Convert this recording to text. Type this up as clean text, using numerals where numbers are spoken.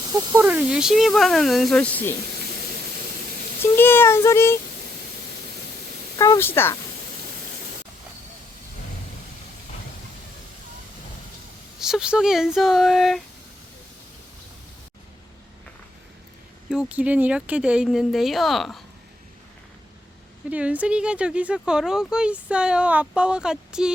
폭포를 유심히 보는 은솔씨. 신기해요, 은솔이. 가봅시다. 숲속의 은솔. 요 길은 이렇게 돼 있는데요. 우리 은솔이가 저기서 걸어오고 있어요. 아빠와 같이.